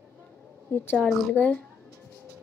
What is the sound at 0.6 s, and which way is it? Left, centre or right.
Speech, left.